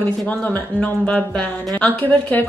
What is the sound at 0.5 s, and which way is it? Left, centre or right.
A woman's voice, centre.